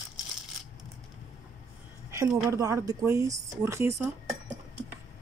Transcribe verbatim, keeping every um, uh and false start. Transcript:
حلوة برضو، عرض كويس ورخيصة.